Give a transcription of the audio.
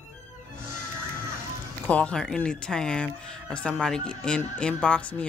Call her anytime, or somebody inbox me.